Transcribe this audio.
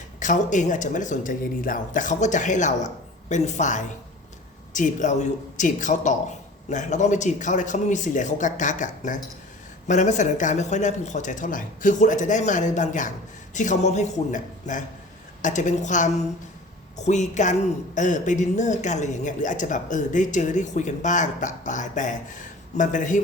เขาเองอาจจะไม่ได้สนใจใยดีเรา แต่เขาก็จะให้เราอ่ะเป็นฝ่าย จีบเราอยู่จีบเขาต่อนะเราต้องไปจีบเขาเลยเขาไม่มีสีเหลืองเขากักกักอ่ะนะ มันทำให้สถานการณ์ไม่ค่อยน่าพึงพอใจเท่าไหร่ คือคุณอาจจะได้มาในบางอย่างที่เขามอบให้คุณน่ะนะ อาจจะเป็นความ คุยกันไปดินเนอร์กันอะไรอย่างเงี้ยหรืออาจจะแบบได้เจอได้คุยกันบ้างประปรายแต่ มันเป็นอะไรที่